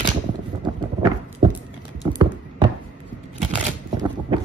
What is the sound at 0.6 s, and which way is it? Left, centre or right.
Clip-clop, centre.